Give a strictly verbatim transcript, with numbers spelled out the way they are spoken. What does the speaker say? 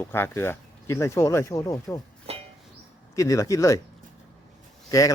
คาเกลือ กินเลยโชว์เลยโชว์โชว์โชว์ กินดิเหรอกินเลย แก